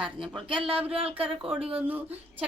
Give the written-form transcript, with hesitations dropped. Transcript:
കരഞ്ഞപ്പോഴേക്കും എല്ലാവരും ആൾക്കാരൊക്കെ ഓടി വന്നു.